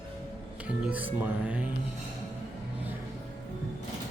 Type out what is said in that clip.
Can you smile?